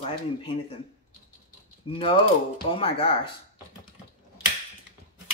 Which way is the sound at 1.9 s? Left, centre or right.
Left.